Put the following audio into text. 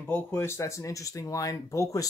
Boqvist, that's an interesting line. Boqvist